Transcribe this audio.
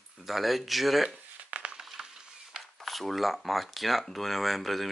Da leggere sulla macchina 2 novembre.